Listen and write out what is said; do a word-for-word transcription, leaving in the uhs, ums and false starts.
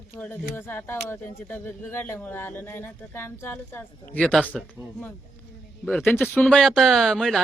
थोडे दिवस आता त्यांची तब्येत बिघडल्यामुळे आलं नाही ना, तर काम चालूच असतं. येत असतात. मग. बरं, त्यांच्या सुनबाई आता महिला.